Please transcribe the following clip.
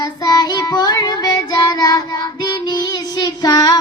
মাদ্রাসায় পড়বে যারা দিনী শিক্ষা।